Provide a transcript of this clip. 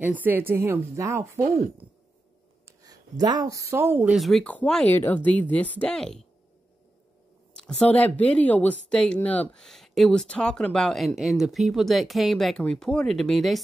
And said to him, thou fool, thy soul is required of thee this day. So that video was stating up, it was talking about, and the people that came back and reported to me, they